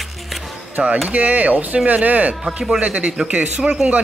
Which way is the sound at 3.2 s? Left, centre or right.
Right.